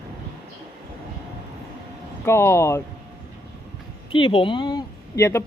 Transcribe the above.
ก็ ที่ผมเหยียบตะ